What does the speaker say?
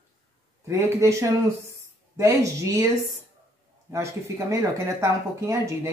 Creio que deixando uns 10 dias, eu acho que fica melhor, que ainda tá um pouquinho ardido.